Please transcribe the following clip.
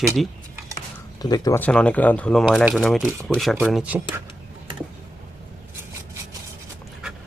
দিই। তো দেখতে পাচ্ছেন অনেক ধুলো ময়লা, এই জন্য আমি এটি পরিষ্কার করে নিচ্ছি।